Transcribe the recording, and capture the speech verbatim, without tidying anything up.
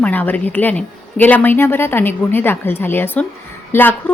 मनावर घेतल्याने गेल्या महिन्याभरात अनेक गुन्हे दाखल झाले असून लाखो.